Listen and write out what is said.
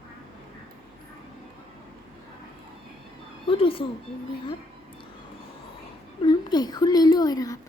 ก็ดูสูงนะครับ มันเริ่มใหญ่ขึ้นเรื่อยๆนะครับ